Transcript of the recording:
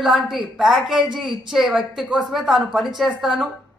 లాంటి ప్యాకేజీ ఇచ్చే వ్యక్తి కోసమే తాను పనిచేస్తాను.